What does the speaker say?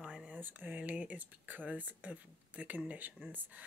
Mine is early is because of the conditions.